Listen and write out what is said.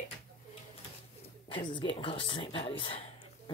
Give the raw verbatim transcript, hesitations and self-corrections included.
Because it's getting close to Saint Patty's.